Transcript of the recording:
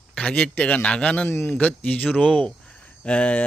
가격대가 나가는 것 위주로.